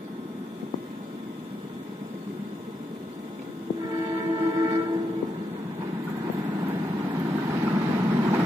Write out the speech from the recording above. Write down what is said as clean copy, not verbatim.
(no speech)